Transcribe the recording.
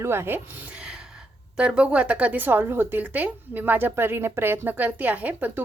आहे. तर बघू आता कधी सॉल्व्ह होतील ते. मी माझ्या परीने प्रयत्न करते आहे, पण.